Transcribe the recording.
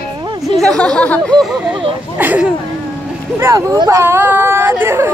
Prabhupada.